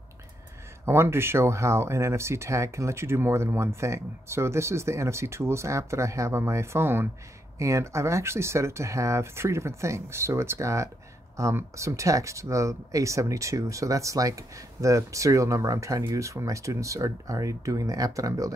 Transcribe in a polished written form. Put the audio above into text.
I wanted to show how an NFC tag can let you do more than one thing. So this is the NFC Tools app that I have on my phone, and I've actually set it to have three different things. So it's got some text, the A72, so that's like the serial number I'm trying to use when my students are doing the app that I'm building.